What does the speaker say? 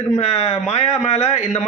மாயா மேலே இந்த